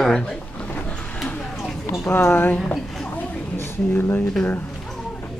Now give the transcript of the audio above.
Bye-bye. See you later.